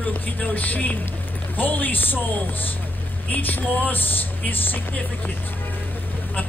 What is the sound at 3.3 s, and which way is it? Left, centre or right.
Speech, left.